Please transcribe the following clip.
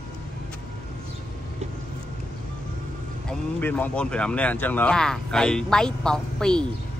អ៊ំមានបងប្អូន5នាក់អញ្ចឹងណោះ ហើយ 3ប្រុស2។